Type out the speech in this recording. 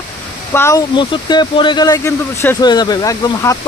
পাও মোচড় খেয়ে পড়ে গেলে কিন্তু শেষ হয়ে যাবে একদম হাত।